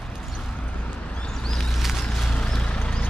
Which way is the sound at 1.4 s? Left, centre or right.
Centre.